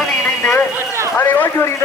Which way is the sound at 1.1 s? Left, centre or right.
Left.